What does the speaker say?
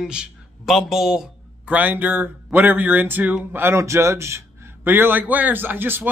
Bumble, Grindr, whatever you're into. I don't judge. But you're like, I just